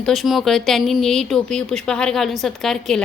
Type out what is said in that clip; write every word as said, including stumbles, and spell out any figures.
संतोष मोकळ त्यांनी निळी टोपी, पुष्पहार घालून सत्कार केला.